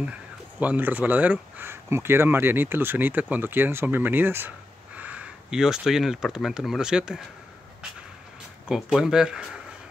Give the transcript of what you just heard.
Jugando el resbaladero. Como quieran, Marianita, Lucianita, cuando quieran son bienvenidas. Y yo estoy en el departamento número 7. Como pueden ver,